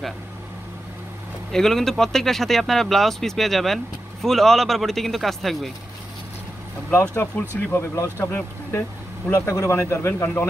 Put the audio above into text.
এগুলো কিন্তু প্রত্যেকটার সাথেই আপনারা ব্লাউজ পিস পেয়ে যাবেন। ফুল অল ওভার বডিতে কিন্তু কাজ থাকবে। ব্লাউজটা ফুল স্লিভ হবে, ব্লাউজটা আপনার ফুল হাতা করে বানাইতে পারবেন, কারণ।